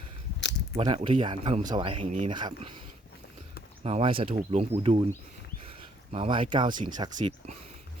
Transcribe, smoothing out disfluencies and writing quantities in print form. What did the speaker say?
วนอุทยานพนมสวายแห่งนี้นะครับ มาไหว้สถูปหลวงปู่ดูล มาไหว้เก้าสิ่งศักดิ์สิทธิ์